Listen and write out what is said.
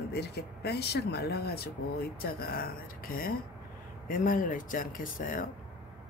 이렇게 빼샥 말라가지고 입자가 이렇게 메말라 있지 않겠어요?